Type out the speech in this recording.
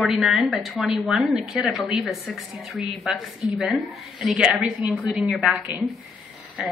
49 by 21. The kit, I believe, is 63 bucks even, and you get everything including your backing.